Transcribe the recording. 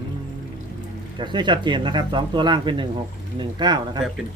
ก็คือชัดเจนนะครับสองตัวล่างเป็น1619นะครับ แต่เป็น